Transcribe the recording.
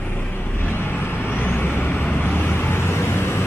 (no speech)